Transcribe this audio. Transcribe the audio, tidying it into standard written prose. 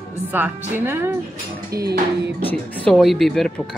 Začine i so i biber po.